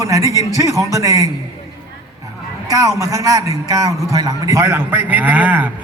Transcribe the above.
คนไหนได้ยินชื่อของตนเอง ก้าวมาข้างหน้าหนึ่งก้าวหนูถอยหลังไปนิด ถอยหลังไปอีกนิดนึง